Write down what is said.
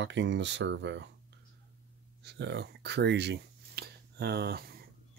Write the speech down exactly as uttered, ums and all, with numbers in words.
Locking the servo. So crazy. Uh,